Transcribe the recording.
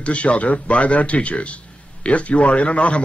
To shelter by their teachers. If you are in an automobile,